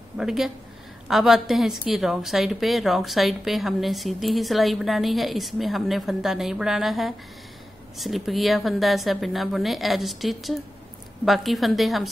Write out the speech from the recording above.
बढ़ गया। अब आते हैं इसकी रॉन्ग साइड पे। रॉन्ग साइड पे हमने सीधी ही सिलाई बनानी है, इसमें हमने फंदा नहीं बनाना है। स्लिप किया फंदा ऐसा बिना बुने एज स्टिच। बाकी फंदे हम।